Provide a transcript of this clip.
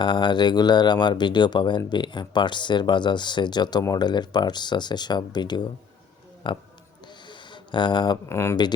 Regular আমার video পাবেন। পার্টসের বাজাজের যত মডেলের পার্টস আছে সব ভিডিও।